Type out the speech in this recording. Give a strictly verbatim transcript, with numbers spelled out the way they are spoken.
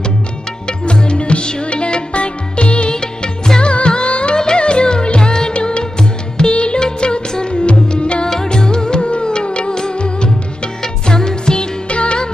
మనుషుల పట్టే జాలరులను పిలుచుచున్నాడు. సంసిద్ధ.